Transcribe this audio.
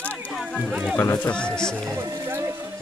Sese.